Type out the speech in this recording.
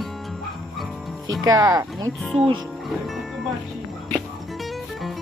Fica muito sujo.